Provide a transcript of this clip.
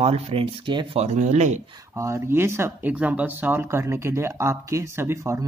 Friends के फॉर्मूले। और ये सब एग्जाम्पल सॉल्व करने के लिए आपके सभी फॉर्मूले।